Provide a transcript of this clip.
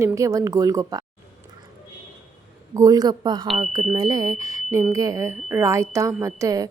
ನಿಮಗೆ ಒಂದು ಗೋಲ್ಗೊಪ್ಪ. ಗೋಲ್ಗಪ್ಪ ಹಾಕಿದ್ಮೇಲೆ ನಿಮಗೆ ರಾಯ್ತ ಮತ್ತು.